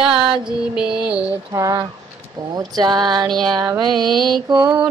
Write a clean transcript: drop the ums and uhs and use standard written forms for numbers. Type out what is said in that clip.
બેઠા પહોંચાડ્યા વૈકુંઠ.